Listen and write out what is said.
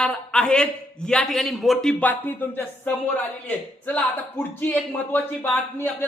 आहेत. या ठिकाणी मोठी बातमी तुमच्या समोर आलेली आहे. चला, आता पुढची एक महत्वाची बातमी आपल्याला.